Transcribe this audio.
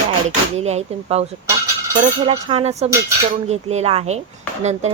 Add केलेली आहे, तुम्ही पाहू शकता. परत ह्याला छान असं मिक्स करून घेतलेलं आहे. नंतर.